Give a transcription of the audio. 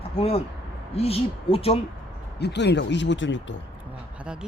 딱 보면 25.6도입니다. 25.6도. 와, 바닥이.